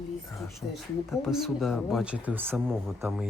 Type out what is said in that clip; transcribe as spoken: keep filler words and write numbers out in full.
Так, що- Теж не Та посуда, повний, але бачите, самого там і.